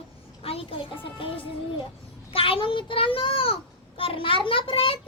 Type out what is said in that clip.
आणि कवितासारखा यशस्वी. काय मग मित्रांनो, करणार ना प्रयत्न?